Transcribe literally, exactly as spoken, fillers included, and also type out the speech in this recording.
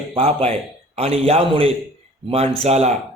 पाप आहे आणि यामुळे माणसाला.